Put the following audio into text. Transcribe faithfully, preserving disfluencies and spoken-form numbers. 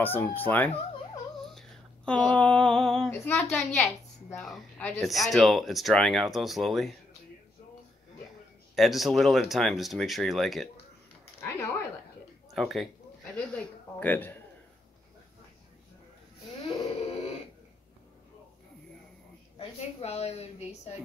Awesome slime. Oh. It's not done yet, though. I just added, It's still, it's drying out though, slowly. Yeah. Add just a little at a time just to make sure you like it. I know I like it. Okay. I did like all Good. Mm. I think Raleigh would be so